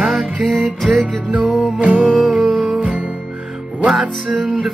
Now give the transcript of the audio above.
I can't take it no more. Watson.